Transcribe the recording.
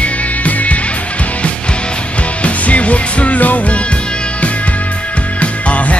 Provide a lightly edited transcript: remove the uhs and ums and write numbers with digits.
She walks alone.